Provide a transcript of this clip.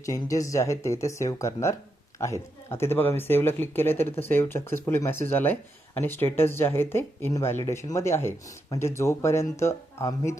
Changes जे आहेत ते इथे सेव्ह करणार आहेत. आता इथे बघा, मी सेव्हला क्लिक केलं आहे तर इथं save successfully message आला आहे आणि स्टेटस जे आहे ते इनव्हॅलिडेशनमध्ये आहे. म्हणजे जोपर्यंत आम्ही